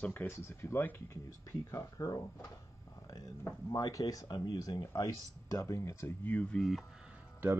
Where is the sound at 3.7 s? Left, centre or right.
Left.